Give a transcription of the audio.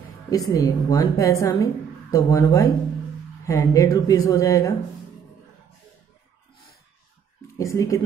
इसलिए 1 पैसा में तो 1/100 रुपीज़ हो जाएगा। इसलिए कितना।